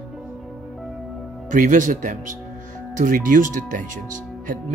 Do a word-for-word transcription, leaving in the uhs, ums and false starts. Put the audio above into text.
Previous attempts to reduce the tensions had